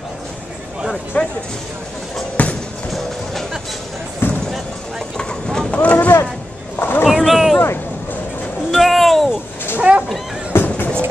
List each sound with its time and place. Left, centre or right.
1.1 s speech: left
2.4 s music: left
4.2 s basketball bounce: left
5.1 s vehicle: centre
5.8 s boat: left
6.8 s boat: left
7.1 s boat: centre
8.7 s a sound: centre
9.8 s a sound: right
10.5 s music: left